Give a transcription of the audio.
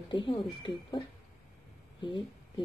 हैं और उसके ऊपर ये।